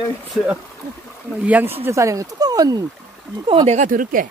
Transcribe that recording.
있어요. 이양신 집사님 뚜껑은 내가 들을게.